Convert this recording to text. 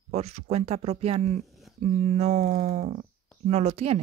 Por su cuenta propia no lo tiene.